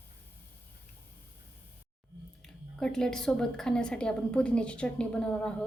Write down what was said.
कटलेटसोबत खाण्यासाठी आपण पुदिन्याची चटणी बनवणार आहोत.